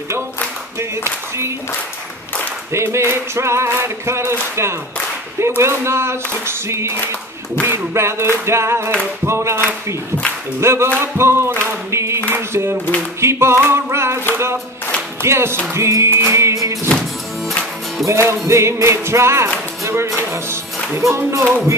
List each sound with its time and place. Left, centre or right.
0.7 s clapping: right
2.7 s a sound: right
18.0 s music: centre
18.5 s a sound: right
19.8 s music: right
20.2 s speech: right